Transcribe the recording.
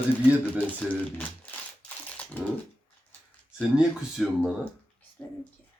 Hadi bir ye de ben seyredeyim. Hı? Sen niye küsüyorsun bana? Küsmedim ki.